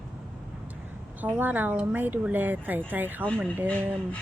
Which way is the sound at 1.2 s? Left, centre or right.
Right.